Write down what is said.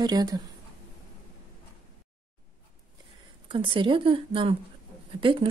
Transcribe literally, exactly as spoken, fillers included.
Ряда. В конце ряда нам опять нужно.